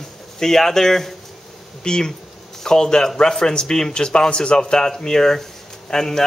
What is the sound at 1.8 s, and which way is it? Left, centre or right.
Speech, centre.